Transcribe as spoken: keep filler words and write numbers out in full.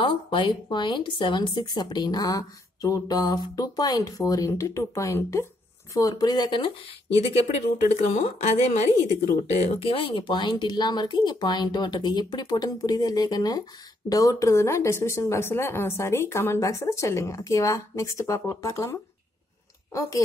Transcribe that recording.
Five point seven six அப்படின்னா root of two point four into two point four. புரியுதா கண்ணு? இதுக்கு எப்படி ரூட் எடுக்கிறோமோ அதே மாதிரி இதுக்கு ரூட்டு. ஓகேவா? இங்கே பாயிண்ட் இல்லாமல் இருக்குது, இங்கே பாயிண்ட் இருக்குது. எப்படி போட்டேன்னு புரியுதா இல்லையா கண்ணு? டவுட் இருந்ததுன்னா டெஸ்கிரிப்ஷன் பாக்ஸில், சாரி, கமெண்ட் பாக்ஸில் சொல்லுங்கள். ஓகேவா? நெக்ஸ்ட் பார்ப்போம், பார்க்கலாமா? ஓகே.